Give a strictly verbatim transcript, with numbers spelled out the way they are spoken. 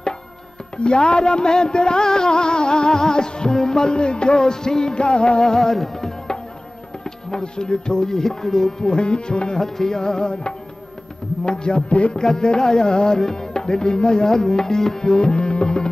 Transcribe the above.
यार महेंद्रा सूमल जो सिंगार, मुड़ुसि ॾिठो हिकिड़ो पोइ छो न हथियार। मुंहिंजा बेकदरा यार ॿेली मयालू ॾी पियो।